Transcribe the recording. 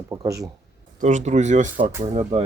Покажу. Тож, друзі, ось так виглядає.